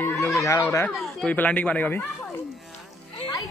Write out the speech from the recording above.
लोग झाड़ा हो रहा है, तो ये प्लांटिंग बनेगा अभी।